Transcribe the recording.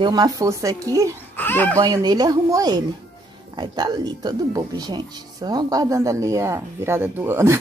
Deu uma força aqui, deu banho nele e arrumou ele. Aí tá ali, todo bobo, gente. Só aguardando ali a virada do ano.